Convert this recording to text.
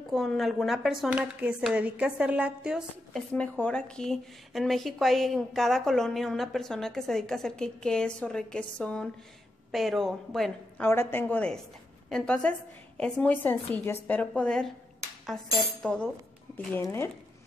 Con alguna persona que se dedica a hacer lácteos es mejor. Aquí en México hay en cada colonia una persona que se dedica a hacer que queso, requesón, pero bueno, ahora tengo de este. Entonces es muy sencillo, espero poder hacer todo bien, ¿eh?